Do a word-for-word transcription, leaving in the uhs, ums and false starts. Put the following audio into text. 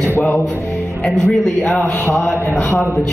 twelve. And really our heart and the heart of the